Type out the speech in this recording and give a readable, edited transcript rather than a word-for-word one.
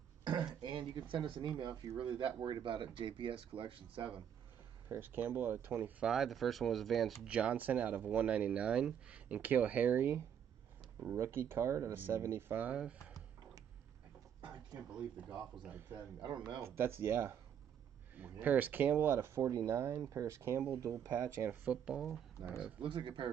And you can send us an email if you're really that worried about it. JPS Collection 7. Parris Campbell out of 25. The first one was Vance Johnson out of 199. And N'Keal Harry, rookie card out of 75. I can't believe the golf was out of 10. I don't know. That's, yeah. Well, yeah. Parris Campbell out of 49. Parris Campbell, dual patch and football. Nice. Looks like a pair.